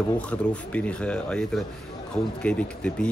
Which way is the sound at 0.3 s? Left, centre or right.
Centre.